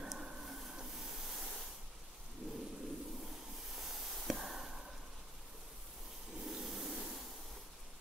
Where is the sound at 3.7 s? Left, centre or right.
Centre.